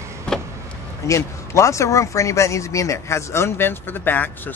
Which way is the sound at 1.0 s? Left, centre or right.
Left.